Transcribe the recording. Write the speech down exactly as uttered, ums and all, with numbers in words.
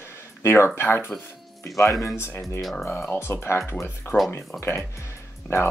They are packed with B vitamins, and they are uh, also packed with chromium, okay? Now,